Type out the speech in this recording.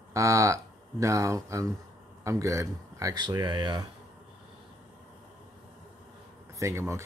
No, I'm good. Actually, I think I'm okay.